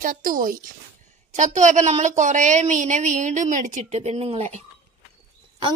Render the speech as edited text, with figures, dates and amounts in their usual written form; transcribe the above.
ചത്തുപോയി. ചത്തുപോയപ്പോൾ നമ്മൾ കുറേ മീനെ വീണ്ടും മേടിച്ചിട്ട് പെണ്ണുങ്ങളെ.